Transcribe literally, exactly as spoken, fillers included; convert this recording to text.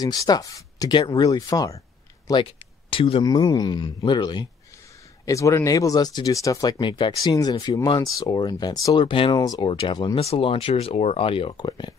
Stuff to get really far. Like, to the moon, literally. It's what enables us to do stuff like make vaccines in a few months, or invent solar panels, or Javelin missile launchers, or audio equipment.